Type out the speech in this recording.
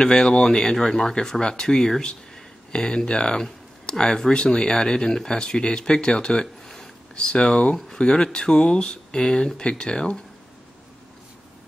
Available on the Android market for about 2 years, and I've recently added in the past few days Pigtail to it. So if we go to Tools and Pigtail,